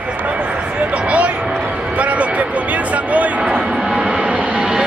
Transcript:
Estamos haciendo hoy para los que comienzan hoy.